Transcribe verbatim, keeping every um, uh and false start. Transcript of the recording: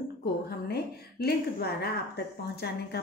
को हमने लिंक द्वारा आप तक पहुंचाने का।